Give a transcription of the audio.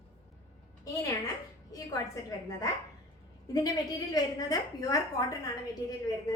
ഇങ്ങനെയാണ് ഈ code set വരുന്നത്. ഇതിന്റെ മെറ്റീരിയൽ വരുന്നത് പ്യുവർ കോട്ടൺ ആണ് മെറ്റീരിയൽ വരുന്നത്.